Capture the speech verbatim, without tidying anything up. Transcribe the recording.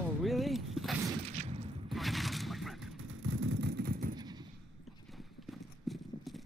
Oh, really?